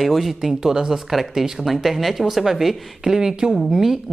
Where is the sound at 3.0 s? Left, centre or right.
Centre.